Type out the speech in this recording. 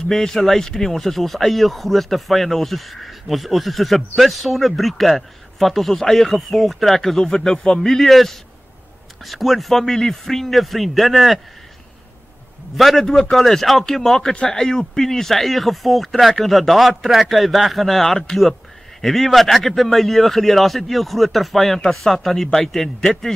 Mense luister nie, ons is ons eie grootste vyande. Ons is soos 'n bus sonder brieke, vat ons ons eie gevolgtrekkers, of dit nou familie is, skoonfamilie, vriende, vriendinne, wat dit ook al is. Elkeen maak dit sy eie opinie, sy eie gevolgtrekking, dat daar trek hy weg en hy hardloop. En weet jy wat, ek het in my lewe geleer, daar's net een groter vyand as Satan hier buite, en dit is